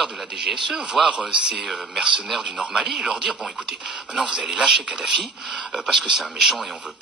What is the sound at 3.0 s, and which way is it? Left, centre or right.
Speech, right.